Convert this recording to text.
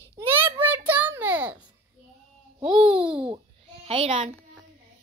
Nebra Thomas. Oh, hey dan.